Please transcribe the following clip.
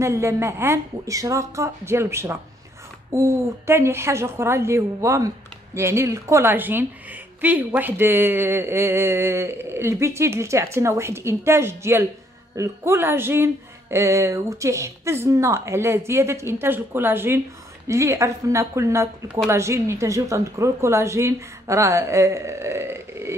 اللمعان واشراقه ديال البشرة. وثاني حاجة أخرى اللي هو يعني الكولاجين، فيه واحد ال peptide اللي تعطينا واحد إنتاج ديال الكولاجين وتحفزنا على زيادة إنتاج الكولاجين. اللي عرفنا كلنا الكولاجين، ملي تنجيو تنذكروا الكولاجين راه.